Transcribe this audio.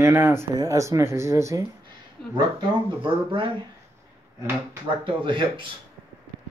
Mañana se hace un ejercicio así. Recto, the vertebrae, and recto, the hips.